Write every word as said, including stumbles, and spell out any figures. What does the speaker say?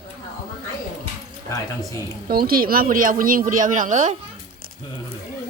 เอามาให้ ได้ทั้งสี่ ลงที่มาผู้เดียวผู้หญิงผู้เดียวพี่น้องเอ้ย